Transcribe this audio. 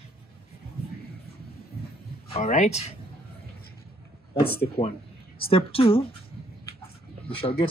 All right, that's step one. Step two, we shall get